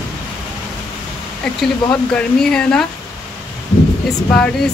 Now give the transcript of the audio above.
Actually बहुत गर्मी है ना, इस बारिश।